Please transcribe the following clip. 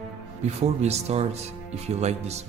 Before we start, if you like this